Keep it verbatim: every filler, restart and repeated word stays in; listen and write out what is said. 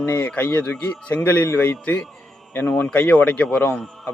கையை தூக்கி செங்கலில் வைத்து என் உன் கையை உடைக்க போகிறோம்.